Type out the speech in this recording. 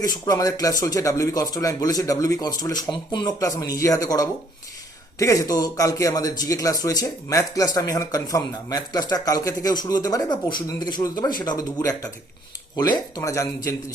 শুক্র আমাদের ক্লাস চলছে ডাব্লিউবি কনস্টেবল। আমি বলেছি ডাব্লিউবি কনস্টেবলের সম্পূর্ণ ক্লাস আমি নিজে হাতে করাবো, ঠিক আছে? তো কালকে আমাদের জিকে ক্লাস রয়েছে। ম্যাথ ক্লাসটা আমি এখন কনফার্ম না, ম্যাথ ক্লাসটা কালকে থেকেও শুরু হতে পারে বা পরশু দিন থেকে শুরু হতে পারে, সেটা হবে দুপুর 1টা থেকে। হলে তোমরা।